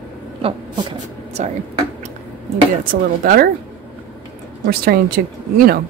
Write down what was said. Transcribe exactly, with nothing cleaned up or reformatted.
Oh, okay. Sorry. Maybe that's a little better. We're starting to, you know,